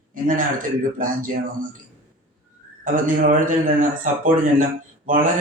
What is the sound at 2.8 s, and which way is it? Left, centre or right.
Speech, right.